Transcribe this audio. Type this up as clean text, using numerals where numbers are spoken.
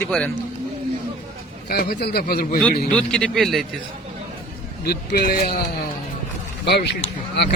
पर्यंत? काय होतील 10-5 रुपये. दूध किती पेललंय तीच? दूध पिळले 22 लिटर. 11.